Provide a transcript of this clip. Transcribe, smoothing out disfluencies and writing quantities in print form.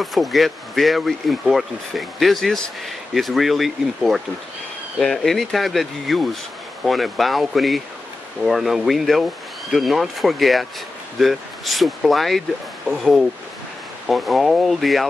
Forget very important thing. This is really important. Anytime that you use on a balcony or on a window, do not forget the supplied hope on all the.